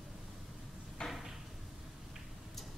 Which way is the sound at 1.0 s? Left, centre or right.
Centre.